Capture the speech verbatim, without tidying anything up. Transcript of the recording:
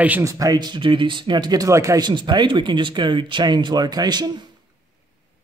Locations page to do this. Now to get to the locations page, we can just go change location.